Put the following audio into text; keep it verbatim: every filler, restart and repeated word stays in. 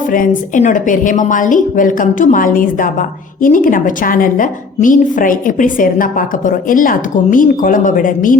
Friends, என்னோட பேர் Hema Malini. Welcome to Malini's Dhaba. இன்றைக்கி நம்ம சேனலில் மீன் ஃப்ரை எப்படி செய்யறதுனா பார்க்க போகிறோம். எல்லாத்துக்கும் மீன் குழம்பை விட மீன்.